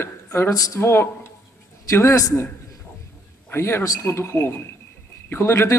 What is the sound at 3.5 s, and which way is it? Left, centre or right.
A man's voice, left.